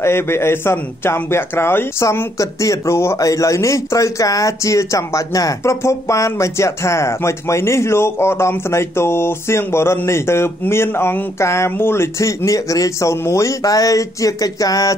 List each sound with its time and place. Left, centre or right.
0.0 s speech: left
2.3 s speech: left
3.2 s speech: left
5.6 s speech: left